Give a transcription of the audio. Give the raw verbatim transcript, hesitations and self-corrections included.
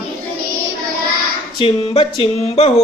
चिंब चिंब.